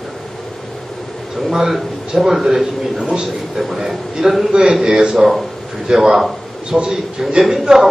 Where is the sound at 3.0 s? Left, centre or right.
Right.